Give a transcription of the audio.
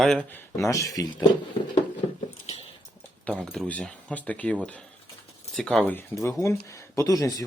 Наш фільтр. Так, друзі, ось такий от цікавий двигун. Потужність.